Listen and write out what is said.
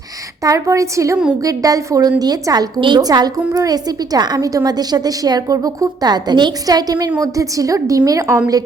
তারপরে ছিল মুগের ডাল ফোড়ন দিয়ে চাল কুমড়ো। এই চাল কুমড়ো রেসিপিটা আমি তোমাদের সাথে শেয়ার করব খুব তাড়াতাড়ি। নেক্সট আইটেমের মধ্যে ছিল ডিমের অমলেট।